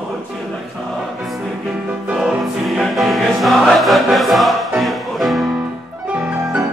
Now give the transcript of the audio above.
Maultierlein Tagesbeginn, Vollziehen die Gestalten, wer sagt ihr wohin?